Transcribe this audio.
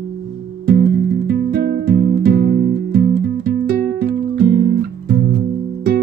(no speech)